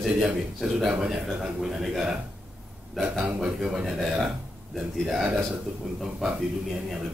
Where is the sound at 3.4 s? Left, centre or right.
Centre.